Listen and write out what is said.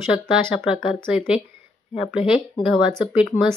शकता अशा प्रकारचं इथे आपलं हे गव्हाचं पीठ मस्त.